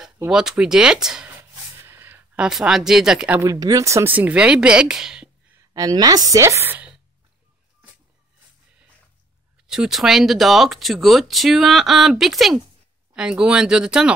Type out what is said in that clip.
What we did, I will build something very big and massive to train the dog to go to a big thing and go under the tunnel.